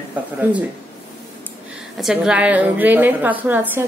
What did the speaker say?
পাথর আছে। আচ্ছা, গ্রেনাইট পাথর আছে।